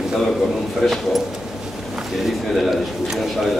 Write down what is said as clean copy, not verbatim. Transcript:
Pintado con un fresco que dice: de la discusión sale.